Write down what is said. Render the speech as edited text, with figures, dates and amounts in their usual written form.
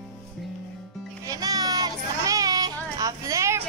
Yan na, alis na kami. Up to there.